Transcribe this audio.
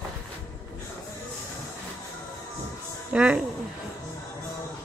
Yan.